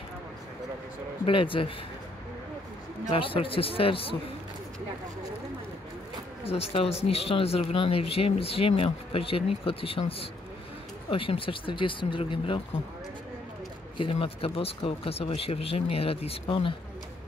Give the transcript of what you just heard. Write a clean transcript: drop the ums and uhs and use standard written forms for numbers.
Bledzew, klasztor cystersów. Został zniszczony, zrównany z ziemią w październiku 1842 roku, kiedy Matka Boska ukazała się w Rzymie Ratisbonne.